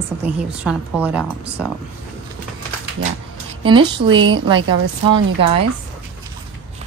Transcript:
Something he was trying to pull it out. So yeah, initially, like I was telling you guys,